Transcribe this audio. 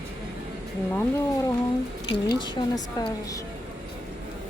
Ну, дорого, нічого не скажеш.